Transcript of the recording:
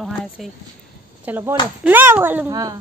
हाँ ऐसे ही। चलो बोलो। मैं बोलूँगी। हाँ।